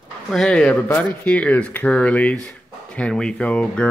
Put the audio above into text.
Well, hey everybody, here is Curly's 10-week-old girl.